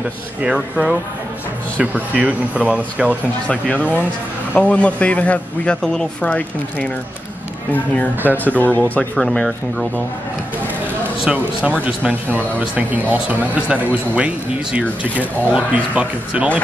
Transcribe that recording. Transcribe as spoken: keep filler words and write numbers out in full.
A scarecrow, super cute, and put them on the skeletons just like the other ones. Oh, and look, they even have, we got the little fry container in here. That's adorable. It's like for an American Girl doll. So Summer just mentioned what I was thinking also, and that is that it was way easier to get all of these buckets. It only